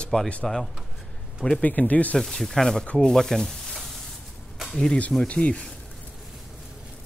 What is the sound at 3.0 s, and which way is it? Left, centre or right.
Rub, centre.